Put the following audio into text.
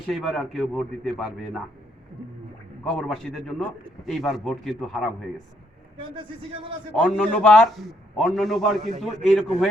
সেইবার আর কেউ ভোট দিতে পারবে না। কবরবাসীদের জন্য এইবার ভোট কিন্তু হারাম হয়ে গেছে। অন্যান্যবার কিন্তু এইরকম হয়ে।